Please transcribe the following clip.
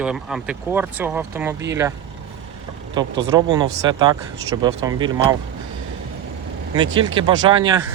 Антикор цього автомобіля. Тобто зроблено все так, щоб автомобіль мав не тільки бажання.